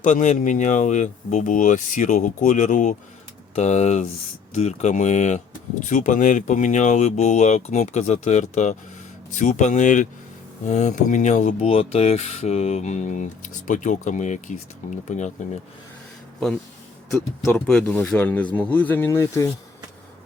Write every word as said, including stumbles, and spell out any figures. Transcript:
Панель міняли, бо була сірого кольору та з дирками. Цю панель поміняли, була кнопка затерта. Цю панель е, поміняли, була теж е, м, з потьоками якісь там непонятними. Пан... т- Торпеду, на жаль, не змогли замінити.